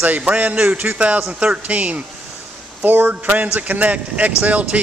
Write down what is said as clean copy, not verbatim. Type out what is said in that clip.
A brand new 2013 Ford Transit Connect XLT.